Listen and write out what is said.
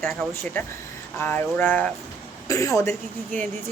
দেখাবো সেটা। আর ওরা ওদেরকে কী কিনে দিয়েছি।